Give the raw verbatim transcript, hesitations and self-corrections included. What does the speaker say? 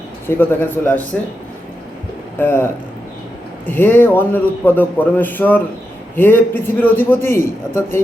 সেই কথা এখানে চলে আসছে। হে অন্নের উৎপাদক পরমেশ্বর, হে পৃথিবীর অধিপতি, অর্থাৎ এই।